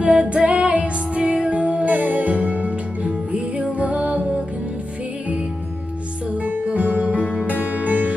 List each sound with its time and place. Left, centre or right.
0.0 s music: right
6.4 s music: right